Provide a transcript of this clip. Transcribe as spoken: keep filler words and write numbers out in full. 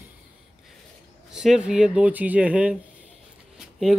सिर्फ ये दो चीज़ें हैं। एक।